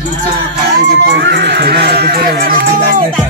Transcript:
खाए के पड़तै, खैनार के बोल्यो भने दिमागले।